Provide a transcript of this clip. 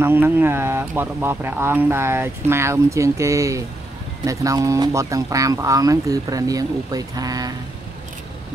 ក្នុងហ្នឹងបុត្ររបស់ព្រះអង្គដែលឆ្នើមជាងគេនៅក្នុងបុត្រទាំង5ព្រះអង្គហ្នឹងគឺព្រះនាងឧបេក្ខា។